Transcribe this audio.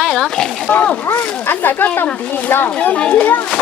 Anh phải có tông gì lo.